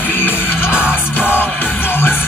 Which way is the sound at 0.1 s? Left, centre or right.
Left.